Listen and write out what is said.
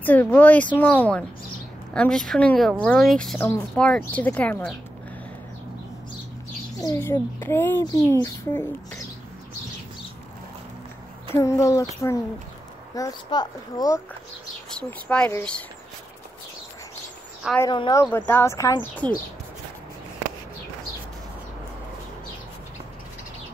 It's a really small one. I'm just putting it really far to the camera. There's a baby freak. Can go look for another spot. Look, some spiders. I don't know, but that was kind of cute.